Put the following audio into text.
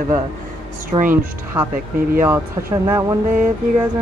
Of a strange topic. Maybe I'll touch on that one day if you guys are